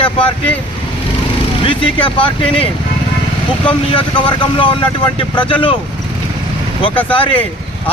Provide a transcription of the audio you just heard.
Party VCK పార్టీని కుప్పం నియోజకవర్గంలో ఉన్నటువంటి ప్రజలు ఒకసారి.